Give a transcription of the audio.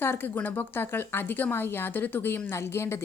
ഗുണഭോക്താക്കൾ അധികമായി യാതൊരു തുകയും നൽകേണ്ടതില്ല.